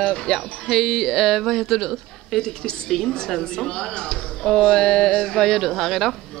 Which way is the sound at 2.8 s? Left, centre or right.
Centre.